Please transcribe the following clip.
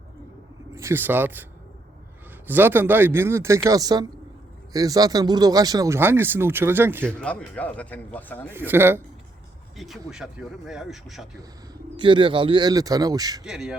2 saat. Zaten dayı birini tek atsan zaten burada kaç tane kuş, hangisini uçuracaksın ki? Duramıyor ya zaten, baksana ne diyor. İki kuş atıyorum veya üç kuş atıyorum. Geriye kalıyor 50 tane kuş. Geriye.